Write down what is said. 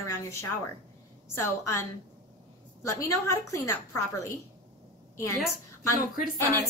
Around your shower. So, let me know how to clean that properly. And Yeah, criticize.